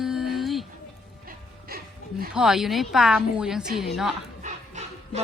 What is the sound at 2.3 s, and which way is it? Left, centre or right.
A woman's voice, centre.